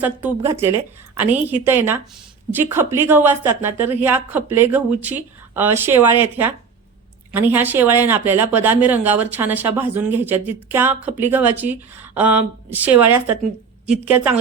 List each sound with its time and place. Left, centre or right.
0.0 s a woman's voice: centre
7.3 s speech: centre